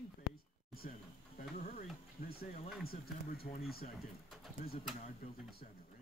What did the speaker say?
Center. Better hurry. The sale ends September 22nd. Visit Bernard Building Center.